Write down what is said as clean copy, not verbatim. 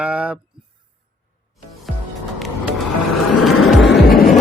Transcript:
บ